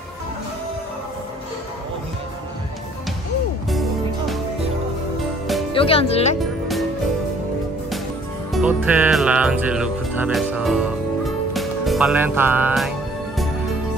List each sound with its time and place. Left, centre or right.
5.7 s speech: centre
8.5 s speech: centre